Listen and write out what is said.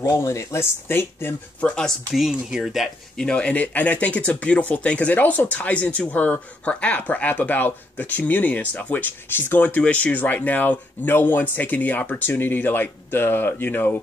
Role in it. Let's thank them for us being here. That, you know, and I think it's a beautiful thing because it also ties into her app about the community and stuff, which she's going through issues right now. No one's taking the opportunity to like the, you know,